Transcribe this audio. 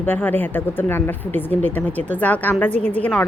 এবার হরে হেতা কুতুন রান্নার ফুটেজ গিন লইতাম হচ্ছে। তো যাও, আমরা যেখানে যেখানে।